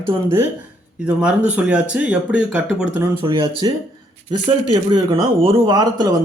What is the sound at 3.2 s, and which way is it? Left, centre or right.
Speech, right.